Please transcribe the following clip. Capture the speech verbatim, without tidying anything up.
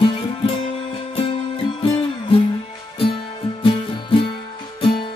(no speech)